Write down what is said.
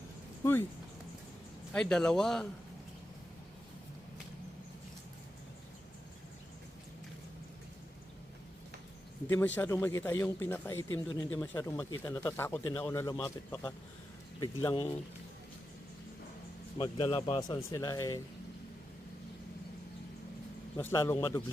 Uy! Ay, dalawa. Hindi masyadong makita. Yung pinakaitim doon, hindi masyadong makita. Natatakot din ako na lumapit. Baka biglang maglalabasan sila eh. Mas lalong madubli.